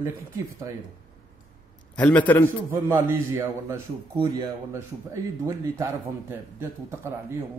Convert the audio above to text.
لكن كيف تغيروا؟ هل مثلا شوف ماليزيا ولا شوف كوريا ولا شوف اي دول اللي تعرفهم انت بدات وتقرا عليهم.